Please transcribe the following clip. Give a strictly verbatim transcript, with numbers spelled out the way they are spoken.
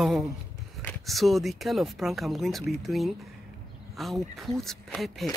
Um, so the kind of prank I'm going to be doing, I'll put pepper.